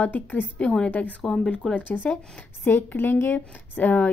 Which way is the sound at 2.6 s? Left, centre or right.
Left.